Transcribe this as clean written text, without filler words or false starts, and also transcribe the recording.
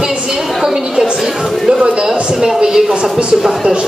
Plaisir communicatif, le bonheur, c'est merveilleux quand ça peut se partager.